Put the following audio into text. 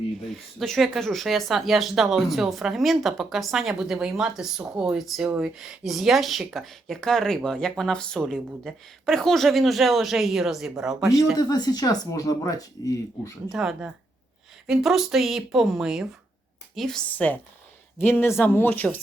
Да и все. То що я кажу, що я ждала оцього фрагмента, поки Саня буде виймати з сухого цього з ящика, яка риба, як вона в солі буде. Приходжу, він уже її розібрав. Бачите? И вот это сейчас можно брать и кушать. Да. Він просто її помив і все. Він не замочив.